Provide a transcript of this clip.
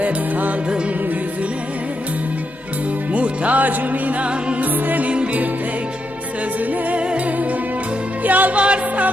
Kaldım yüzüne, muhtacım inan senin bir tek sözüne. Yalvarsam.